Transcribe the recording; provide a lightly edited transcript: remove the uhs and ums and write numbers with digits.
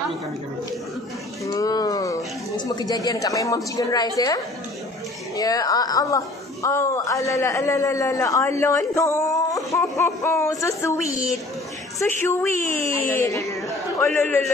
Ini semua kejadian kat My Mom Chicken Rice ya. Ya, Allah. Oh, alala alala alala ala no. So sweet. So sweet. Alalala.